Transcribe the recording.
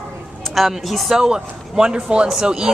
He's so wonderful and so easy.